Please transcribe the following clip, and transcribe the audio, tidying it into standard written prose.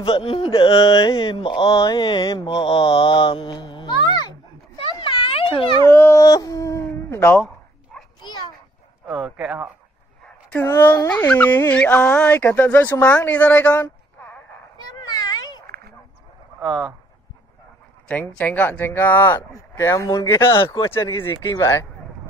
Vẫn đợi mỏi mòn. Thương đâu? Ờ kệ họ. Thương ý ai cẩn thận rơi xuống máng, đi ra đây con. Ờ. Tránh tránh gọn, tránh gọn. Cái em muốn kia cua chân cái gì kinh vậy?